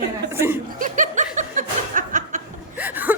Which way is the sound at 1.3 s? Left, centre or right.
Right.